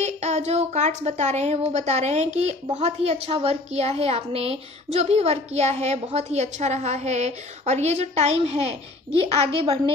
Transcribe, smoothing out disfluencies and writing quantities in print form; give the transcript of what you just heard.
जो कार्ड्स बता रहे हैं वो बता रहे हैं कि बहुत ही अच्छा वर्क किया है आपने, जो भी वर्क किया है बहुत ही अच्छा रहा है और ये जो टाइम है ये आगे बढ़ने।